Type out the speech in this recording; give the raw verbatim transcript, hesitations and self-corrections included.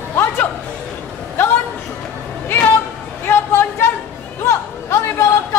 Maju. Jalan. Tiap, tiap lancar. Dua kali belok.